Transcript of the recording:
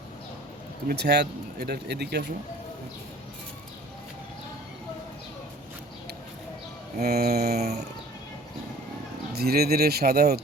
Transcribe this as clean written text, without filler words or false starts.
তুমি ছায়া এটা এদিকে আসো। ধীরে ধীরে সাদা হচ্ছে।